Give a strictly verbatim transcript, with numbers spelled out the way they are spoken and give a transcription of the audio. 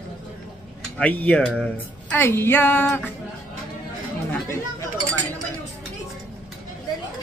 Ay, ah. Ay, ah! Ano natin?